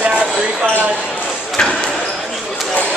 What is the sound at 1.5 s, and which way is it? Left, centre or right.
Basketball bounce, centre.